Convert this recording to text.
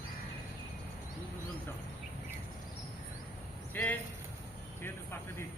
ఊపిరి వదులుతాం. చేంజ్. చేతులు పక్క తీస్తాం.